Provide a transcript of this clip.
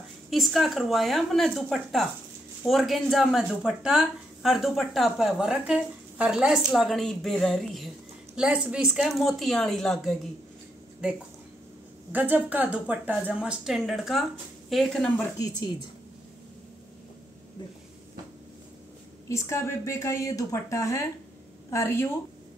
इसका करवाया मैंने दुपट्टा, ऑर्गेंजा में दुपट्टा और दुपट्टा पे वर्क और लेस लागनी बे रह रही है, लेस भी इसका मोती वाली लागेगी। देखो गजब का दुपट्टा, जमा स्टैंडर्ड का, एक नंबर की चीज। देखो इसका बेबे का ये दुपट्टा है और यो।